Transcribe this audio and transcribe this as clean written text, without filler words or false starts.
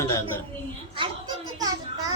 அடுத்தது.